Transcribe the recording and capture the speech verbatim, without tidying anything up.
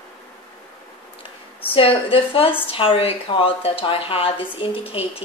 So the first tarot card that I have is indicating